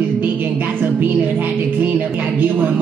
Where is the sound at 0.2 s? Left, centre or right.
Right.